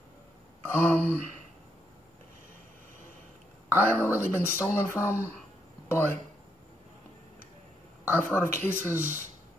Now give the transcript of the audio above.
I haven't really been stolen from, but I've heard of cases.